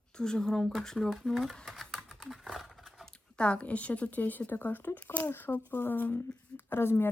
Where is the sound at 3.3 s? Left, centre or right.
Centre.